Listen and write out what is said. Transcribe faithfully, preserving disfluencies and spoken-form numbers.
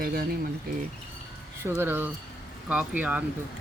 కానీ మనకి sugar coffee ఆందు.